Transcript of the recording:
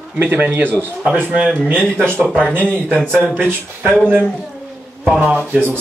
Mit dem Herrn Jesus. Abyśmy mieli też to pragnienie i ten cel być pełnym Pana Jezusa.